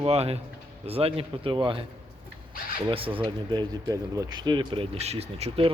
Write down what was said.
Ваги, задні противаги. Колеса задні 9,5 на 24, передні 6 на 14.